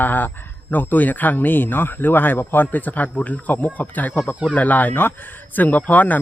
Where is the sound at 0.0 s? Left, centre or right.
Left.